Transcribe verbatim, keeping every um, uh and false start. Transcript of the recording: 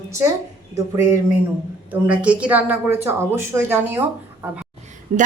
হচ্ছে দুপুরের মেনু। তোমরা কে কী রান্না করেছো অবশ্যই জানিও। আর।